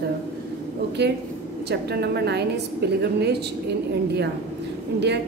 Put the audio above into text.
Okay, chapter number 9 is pilgrimage in India. India.